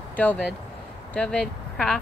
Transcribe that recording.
Dovid. Dovid.